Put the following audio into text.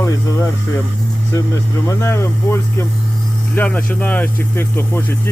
І завершуємо цим струменевим польським для починаючих, тих, хто хоче.